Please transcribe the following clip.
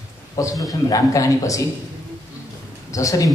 पछिल्लो फिल्म राम कहानीपछि जसरी।